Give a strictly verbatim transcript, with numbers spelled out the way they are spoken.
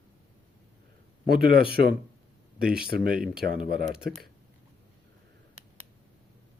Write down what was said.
Modülasyon değiştirme imkanı var artık.